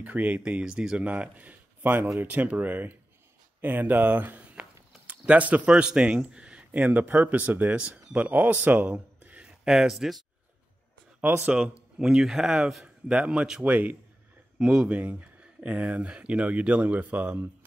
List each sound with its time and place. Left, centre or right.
0.0 s speech: right
8.7 s a sound: right
9.7 s speech: centre
11.4 s speech: centre